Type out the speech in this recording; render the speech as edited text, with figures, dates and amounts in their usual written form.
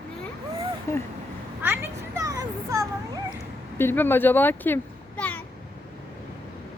Anne, kim daha hızlı sallanıyor? Bilmem, acaba kim? Ben.